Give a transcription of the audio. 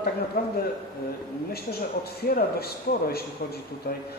Tak naprawdę myślę, że otwiera dość sporo, jeśli chodzi tutaj.